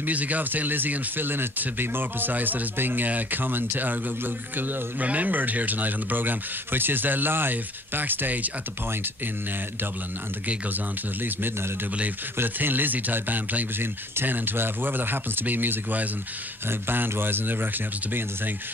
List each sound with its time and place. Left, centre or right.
0.0 s speech: right
5.0 s speech: right
12.5 s speech: right